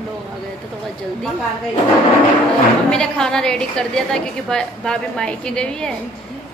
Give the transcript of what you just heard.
लोग आ गए थे थोड़ा जल्दी। मम्मी ने खाना रेडी कर दिया था क्योंकि भाभी मायके गई है।